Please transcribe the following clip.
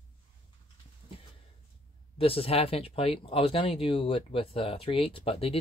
This is half-inch pipe. I was going to do it with 3/8, but they did.